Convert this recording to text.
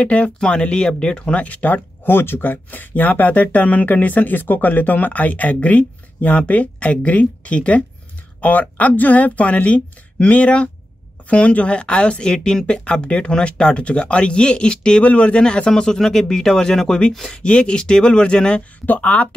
है, finally update होना start हो चुका है। यहाँ पे आता है term and condition, इसको कर लेता हूँ मैं I agree, यहाँ पे एग्री, ठीक है। और अब जो है फाइनली मेरा फ़ोन जो है iOS 18 पे अपडेट होना स्टार्ट हो चुका है। और ये स्टेबल वर्जन है, ऐसा मत सोचना कि बीटा वर्जन है कोई भी, ये एक स्टेबल वर्जन है। तो आपके